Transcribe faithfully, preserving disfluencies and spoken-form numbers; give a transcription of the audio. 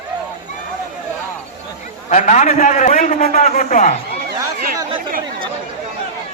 ஞானசேகர் கோயிலுக்கு முன்பாக கொண்டு வா.